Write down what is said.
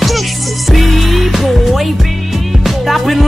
B-boy, I've been.